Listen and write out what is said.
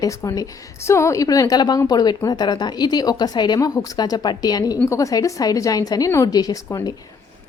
పెట్టేసుకోండి. సో ఇప్పుడు వెనకాల భాగం పొడుగు పెట్టుకున్న తర్వాత ఇది ఒక సైడ్ ఏమో హుక్స్ కాజా పట్టి అని, ఇంకొక side side joints అని నోట్ చేసేసుకోండి.